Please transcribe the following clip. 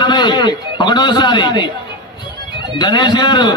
ఒకటోసారి గణేష్ గారు.